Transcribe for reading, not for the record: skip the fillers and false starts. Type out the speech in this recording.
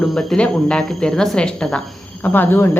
കുടുംബത്തിൽ ഉണ്ടാക്കി തരുന്ന ശ്രേഷ്ഠത. അപ്പോൾ അതുകൊണ്ട്.